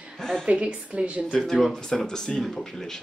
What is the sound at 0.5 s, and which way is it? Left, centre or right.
Speech, right.